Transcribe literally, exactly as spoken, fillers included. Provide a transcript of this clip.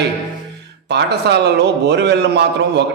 పాఠశాలలో బోరువెల్ మాత్రం.